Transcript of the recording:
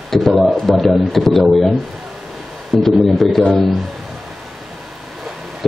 Kepala Badan Kepegawaian untuk menyampaikan.